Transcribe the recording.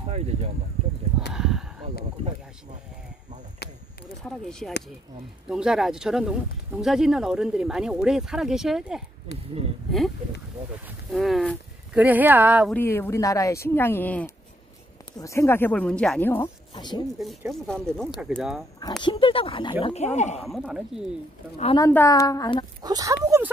따야 되죠, 뭐. 좀 돼. 꼼꼼하게 하시네. 말라. 오래 살아 계셔야지. 농사를 하지. 저런 농사 짓는 어른들이 많이 오래 살아 계셔야 돼. 예? 응. 그래 해야 우리나라의 식량이 또 생각해 볼 문제 아니요, 사실. 젊은 사람들 농사 그자. 아, 힘들다고 안 할락해. 아무도 안 하지. 안 한다. 그 사묵음.